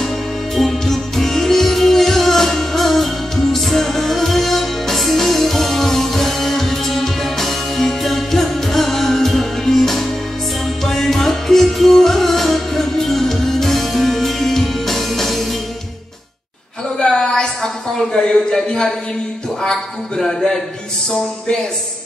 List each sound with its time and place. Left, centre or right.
0.6 s music: centre
17.0 s a sound: centre
19.6 s a man's voice: centre